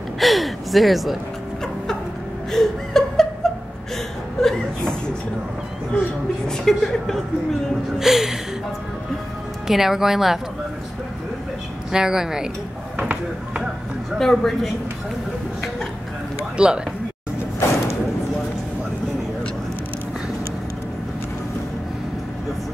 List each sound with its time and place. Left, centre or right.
0.2 s speech: centre
2.5 s chuckle: centre
5.9 s a sound: centre
8.0 s a sound: centre
9.7 s a woman's voice: centre
11.9 s a woman's voice: centre
13.1 s speech: right
14.1 s speech: centre
16.5 s speech: centre